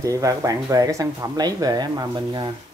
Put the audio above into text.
Chị và các bạn về cái sản phẩm lấy về mà mình.